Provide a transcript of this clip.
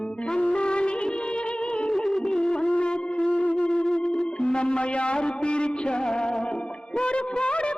தன்னாலே நெஞ்சில் ஒன்னாச்சு. நம்ம யாரு பிரிச்சா? ஒரு கோடு.